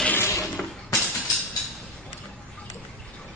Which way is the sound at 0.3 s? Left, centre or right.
Left.